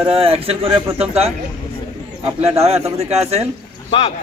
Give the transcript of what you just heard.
तर ॲक्शन करूया. प्रथमतः आपल्या डाव्या हातामध्ये काय असेल?